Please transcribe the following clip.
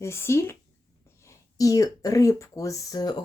Сіль і рибку з